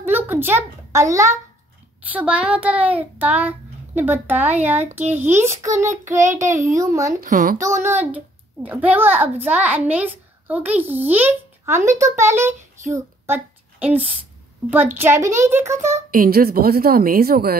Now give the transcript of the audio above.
लोग जब अल्लाह सुब्हानहू व तआला ने बताया कि he is gonna create a human, तो उन्होंने फिर वो अब्जार अमेज हो गए, ये हमें तो पहले बच्चा भी नहीं देखा था। एंजल्स बहुत ज्यादा अमेज हो गए।